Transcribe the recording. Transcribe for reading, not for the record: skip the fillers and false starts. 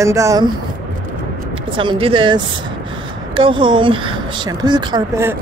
And so I'm going to do this, go home, shampoo the carpet.